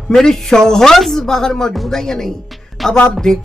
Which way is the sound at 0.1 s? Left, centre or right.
Centre.